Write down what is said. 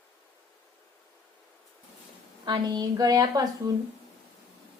आणि गळ्यापासून.